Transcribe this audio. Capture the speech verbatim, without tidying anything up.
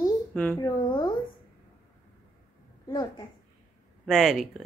Hmm. Rose, lotus. Very good.